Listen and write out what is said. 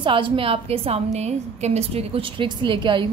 आज मैं आपके सामने केमिस्ट्री के कुछ ट्रिक्स लेके आई हूँ।